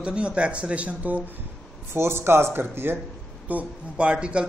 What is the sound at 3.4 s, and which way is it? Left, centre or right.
Speech, right.